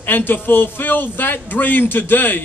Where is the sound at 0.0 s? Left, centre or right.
Left.